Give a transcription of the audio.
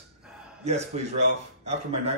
Yes, please, Ralph. After my night.